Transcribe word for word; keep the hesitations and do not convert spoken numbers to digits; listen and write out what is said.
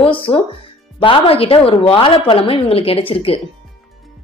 ரோஸும் பாபா கிட்ட ஒரு வாழைப்பழமும் இவங்களுக்கு கிடைச்சிருக்கு.